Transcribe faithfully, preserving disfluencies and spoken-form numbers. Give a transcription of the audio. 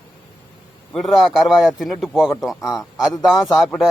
விடுறா கருவாயா, தின்னுட்டு போகட்டும். ஆ, அதுதான் சாப்பிட.